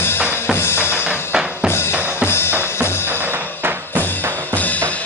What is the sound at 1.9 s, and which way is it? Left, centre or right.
Drum, right.